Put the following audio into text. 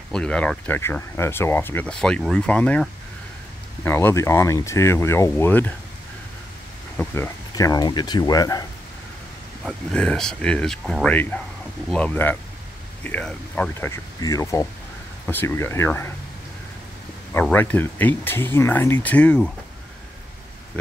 Look at that architecture. That is so awesome. Got the slate roof on there. And I love the awning too with the old wood. Hope the camera won't get too wet. But this is great. Love that. Yeah, architecture, beautiful. Let's see what we got here. Erected in 1892.